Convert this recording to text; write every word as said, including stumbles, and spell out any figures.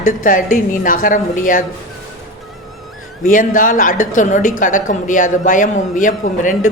அடுத்த அடி நீ நகர முடியாது. வியந்தால் அடுத்த நொடி கடக்க முடியாது. பயமும் வியப்பும் ரெண்டு.